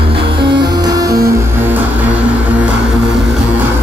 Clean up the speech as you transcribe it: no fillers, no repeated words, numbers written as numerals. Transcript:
(no speech)